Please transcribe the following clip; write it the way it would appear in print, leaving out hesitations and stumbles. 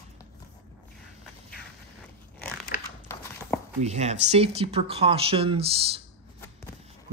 We have safety precautions.